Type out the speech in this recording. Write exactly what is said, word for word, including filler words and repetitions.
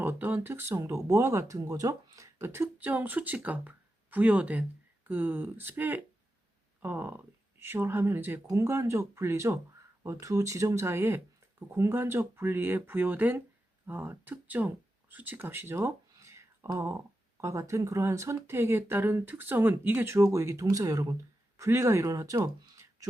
어떠한 특성도 뭐와 같은 거죠? 그 특정 수치값 부여된 그 spa 어, 셜 하면 이제 공간적 분리죠. 어, 두 지점 사이에 그 공간적 분리에 부여된 어, 특정 수치값이죠. 어, 과 같은 그러한 선택에 따른 특성은, 이게 주어고 이게 동사 여러분. 분리가 일어났죠.